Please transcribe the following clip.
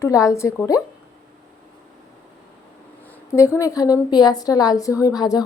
লালচে করে। দেখুন, এখানে আমি পেঁয়াজটা লালচে হয়ে ভাজা।